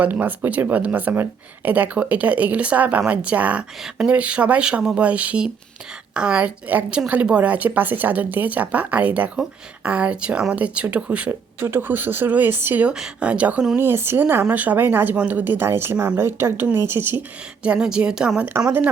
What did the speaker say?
বদমাস, প্রচুর বদমাস আমার। এ দেখো, এটা এগুলো সব আমার যা, মানে সবাই সমবয়সী, আর একজন খালি বড় আছে, পাশে চাদর দিয়ে চাপা। আর এই দেখো, আর আমাদের ছোটো শ্বশুরও এসেছিলো। যখন উনি এসেছিলেন না, আমরা সবাই নাচ বন্ধ করে দিয়ে দাঁড়িয়েছিলাম, আমরাও একটু একটু নেচেছি, যেন যেহেতু আমাদের না।